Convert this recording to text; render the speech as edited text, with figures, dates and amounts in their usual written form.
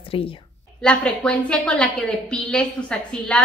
La frecuencia con la que depiles tus axilas.